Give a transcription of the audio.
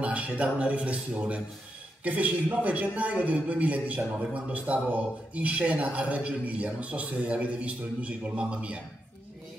Nasce da una riflessione che feci il 9 gennaio del 2019 quando stavo in scena a Reggio Emilia. Non so se avete visto il musical Mamma Mia.